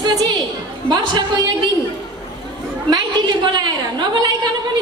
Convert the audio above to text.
त्यसपछि वर्षको एक दिन माइतीले बोलाएर नबोलाइकन पनि।